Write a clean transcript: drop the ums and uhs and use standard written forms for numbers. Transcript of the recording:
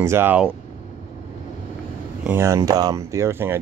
Out. And the other thing I